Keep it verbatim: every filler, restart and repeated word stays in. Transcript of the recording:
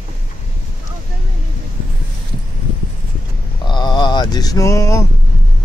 ആ Jishnu.